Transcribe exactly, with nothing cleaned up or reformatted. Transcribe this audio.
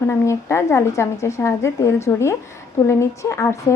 আমি একটা জালি চামচের সাহায্যে তেল ঝরিয়ে তুলে নিচ্ছি। আর সেম।